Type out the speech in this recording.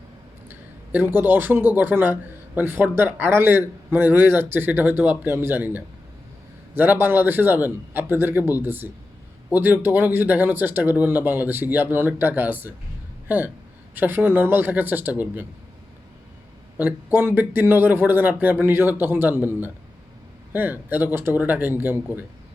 এরকম কত অসংখ্য ঘটনা মানে পর্দার আড়ালের মানে রয়ে যাচ্ছে, সেটা হয়তো আপনি আমি জানি না। যারা বাংলাদেশে যাবেন আপনাদেরকে বলতেছি, অতিরিক্ত কোনো কিছু দেখানোর চেষ্টা করবেন না বাংলাদেশে গিয়ে, আপনার অনেক টাকা আছে, হ্যাঁ, সবসময় নর্মাল থাকার চেষ্টা করবেন। মানে কোন ব্যক্তির নজরে পড়ে যান আপনি আপনি নিজে তখন জানবেন না, হ্যাঁ, এত কষ্ট করে টাকা ইনকাম করে।